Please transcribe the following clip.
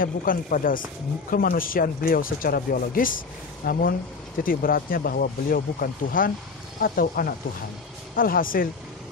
Bukan pada kemanusiaan beliau secara biologis, namun titik beratnya bahwa beliau bukan Tuhan atau anak Tuhan. Alhasil,